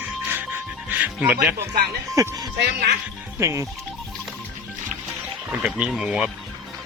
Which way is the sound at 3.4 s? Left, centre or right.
Right.